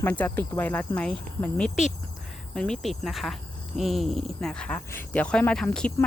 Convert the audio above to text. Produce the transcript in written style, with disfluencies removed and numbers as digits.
มันจะติดไวรัสไหมมันไม่ติด มันไม่ติดนะคะ นี่นะคะ เดี๋ยวค่อยมาทำคลิปใหม่